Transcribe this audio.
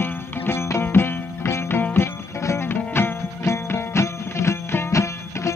(no speech)